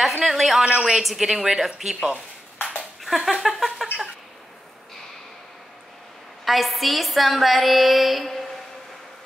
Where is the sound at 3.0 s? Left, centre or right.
Centre.